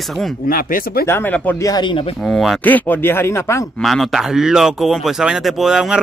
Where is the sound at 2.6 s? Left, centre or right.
Left.